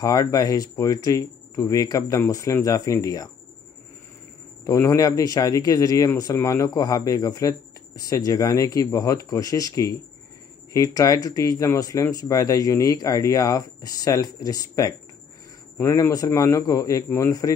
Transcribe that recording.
Hard by his poetry to wake up the Muslims of India. तो उन्होंने अपनी शायरी के ज़रिए मुसलमानों को ख्वाब गफलत से जगाने की बहुत कोशिश की। He tried to teach the Muslims by the unique idea of self respect. उन्होंने मुसलमानों को एक मुनफरिद।